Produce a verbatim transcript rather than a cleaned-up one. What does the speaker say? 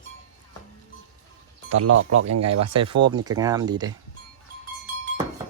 ตอนลอกลอกยังไงวะใส่โฟมนี่ก็งามดีเด้